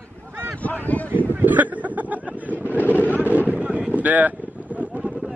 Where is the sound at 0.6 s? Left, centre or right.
Left.